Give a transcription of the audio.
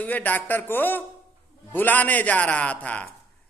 हुए डॉक्टर को बुलाने जा रहा था।